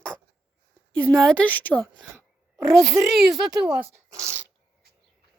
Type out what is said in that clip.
І знаєте що? Розрізати вас.